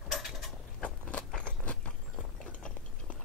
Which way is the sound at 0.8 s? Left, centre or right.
Left.